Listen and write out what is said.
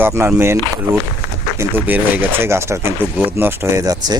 আপনার main route কিন্তু বের হয়ে গেছে, গাছটার কিন্তু গ্রোথ নষ্ট হয়ে যাচ্ছে।